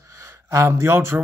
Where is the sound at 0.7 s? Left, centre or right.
Right.